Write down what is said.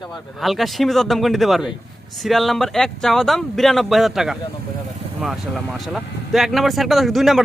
হালকা সীমিত দরদাম করে নিতে পারবে। সিরিয়াল নাম্বার 1, চাওয়া দাম 92,000 টাকা। 92,000 টাকা। মাশাআল্লাহ মাশাআল্লাহ। তো 1 নাম্বার স্যার কথা, 2 নাম্বার।